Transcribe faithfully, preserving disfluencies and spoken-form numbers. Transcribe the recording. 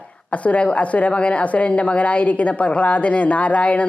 അസുര അസുരമകൻ അസുരന്റെ മകനായിരിക്കുന്ന പ്രഹ്ലാദന് നാരായണ.